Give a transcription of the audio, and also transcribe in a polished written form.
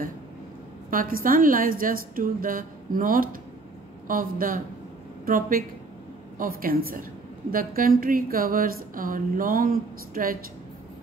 Pakistan lies just to the north of the Tropic of Cancer. The country covers a long stretch.